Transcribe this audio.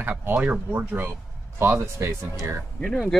Have all your wardrobe closet space in here. You're doing good.